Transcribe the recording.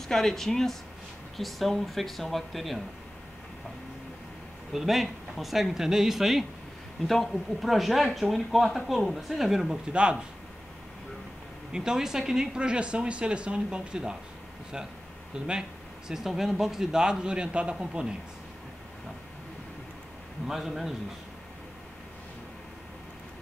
Caretinhas que são infecção bacteriana. Tá? Tudo bem? Consegue entender isso aí? Então, o projection, ele corta a coluna. Vocês já viram o banco de dados? Então, isso é que nem projeção e seleção de banco de dados. Tá certo? Tudo bem? Vocês estão vendo um banco de dados orientado a componentes. Tá? Mais ou menos isso.